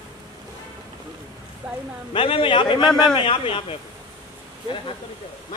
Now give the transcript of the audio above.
Ma'am यहाँ पे, ma'am यहाँ पे, यहाँ पे।